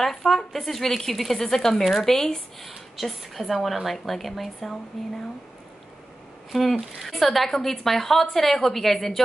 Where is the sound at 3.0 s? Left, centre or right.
Centre.